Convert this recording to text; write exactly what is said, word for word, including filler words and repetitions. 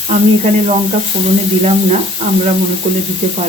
আমি এখানে লঙ্কা ফোড়নে দিলাম না, আমরা মনে করলে দিতে পারি।